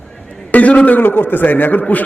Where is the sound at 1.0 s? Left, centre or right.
Left.